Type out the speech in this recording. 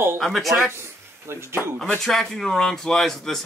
I'm attracting the wrong flies with this.